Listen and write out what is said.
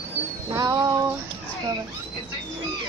Now,